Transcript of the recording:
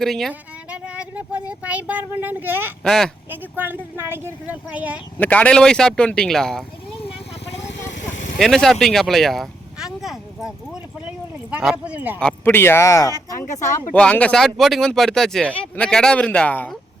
இருக்கிறீங்க? போது பையன் பாரு பண்ணானுங்க. ஆ. எங்க குழந்தை நாளைக்கு இருக்கிற பையன். இந்த கடையில் போய் சாப்பிட்டு வந்துட்டீங்களா? இல்லைங்க, நாங்கள் அப்பளவே சாப்பிட்டோம். என்ன சாப்பிட்டீங்க அப்பளையா? அங்க ஊர்ல பிள்ளையூர்ல பக்கத்துல. அப்படியா? அங்க சாப்பிட்டு. ஓ, அங்கே சாப்பிட்டு போட்டு இங்கே வந்து படுத்தாச்சு. என்ன கெடா விருந்தா?